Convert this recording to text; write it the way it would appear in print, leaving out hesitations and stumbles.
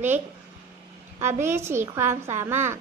ล็ก Ability ความสามารถ